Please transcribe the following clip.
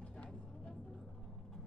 Drive school buses?